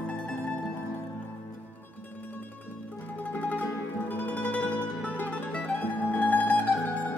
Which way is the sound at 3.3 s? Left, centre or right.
Left.